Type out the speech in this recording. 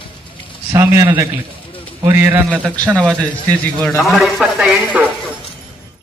ಸಾಮಿಯಾನ ದಕ್ಲು ಒರಿ ಏರಾನ್ಲ ತಕ್ಷಣವಾದ ಸ್ಟೇಜಿಗೆ ಬರ್ಡ. ನಂಬರ್ 28.